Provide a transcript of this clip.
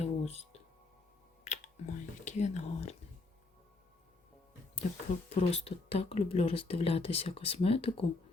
Уст. Ой, який він гарний. Я просто так люблю роздивлятися косметику.